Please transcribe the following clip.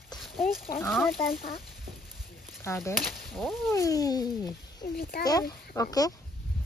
Vi ska ta den här. Ta den. Oj. Vi tar den. โอเค.